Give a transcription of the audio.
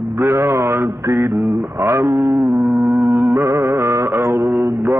عما.